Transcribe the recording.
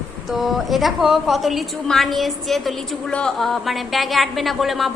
তো এ দেখো কত লিচু মা নিয়ে এসছে। তো লিচুগুলো মানে ব্যাগে আটবে না বলে মা।